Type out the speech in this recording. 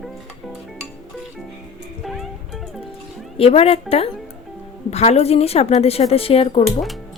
এবার একটা ভালো জিনিস আপনাদের সাথে শেয়ার করব।